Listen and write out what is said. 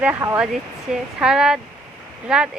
হাওয়া দিচ্ছে সারা রাত।